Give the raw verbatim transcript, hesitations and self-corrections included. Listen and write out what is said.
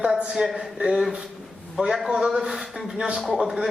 Bo jaką rolę w tym wniosku odgrywa